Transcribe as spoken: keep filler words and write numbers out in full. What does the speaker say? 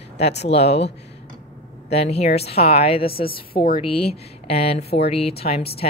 That's low. Then here's high. This is forty, and forty times ten.